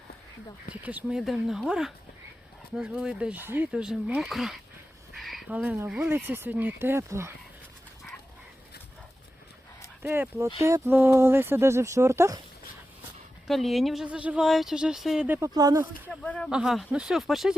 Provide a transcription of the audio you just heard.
Да. Тільки ж ми йдемо на гору. У нас були дощі, дуже мокро. Але на вулиці сьогодні тепло. Тепло, тепло. Леся навіть в шортах. Колені вже заживають, вже все йде по плану. Ага, ну все, пошли.